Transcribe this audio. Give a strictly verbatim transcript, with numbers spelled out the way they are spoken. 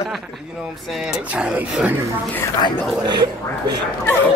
You know what I'm saying? They trying to make fun of me. I know what I'm.